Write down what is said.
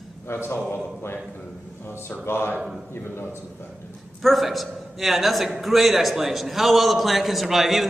That's how well the plant can survive even though it's infected. Perfect. Yeah, and that's a great explanation. How well the plant can survive even